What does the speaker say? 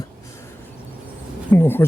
Ну, хоч.